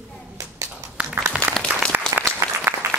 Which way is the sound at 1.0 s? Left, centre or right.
Right.